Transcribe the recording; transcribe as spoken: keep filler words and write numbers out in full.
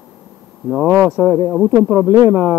No, so- ho avuto un problema.